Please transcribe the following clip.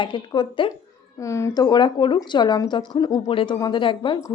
Packet করতে। তো ওরা করুক, চলো আমি ততক্ষণ উপরে তোমাদের একবার।